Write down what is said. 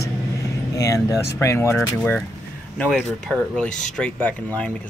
And spraying water everywhere. No way to repair it really straight back in line because